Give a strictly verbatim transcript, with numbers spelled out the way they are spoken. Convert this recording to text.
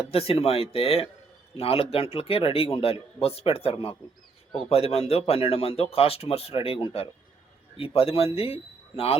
పెద్ద సినిమా అయితే నాలుగు గంటలకే రెడీగా ఉండాలి. బస్సు పెడతారు మాకు. ఒక పది మందో పన్నెండు మందో కాస్టమర్స్ రెడీగా ఉంటారు. ఈ పది మంది నాలుగు.